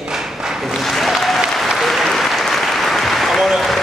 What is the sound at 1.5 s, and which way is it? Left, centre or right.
Applause, centre.